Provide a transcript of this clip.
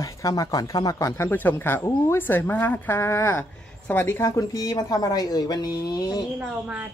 เข้ามาก่อนเข้ามาก่อนท่านผู้ชมค่ะอุ้ยสวยมากค่ะ สวัสดีค่ะคุณพี่มาทำอะไรเอ่ยวันนี้ วันนี้เรามา